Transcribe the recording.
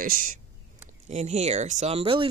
In here. So I'm really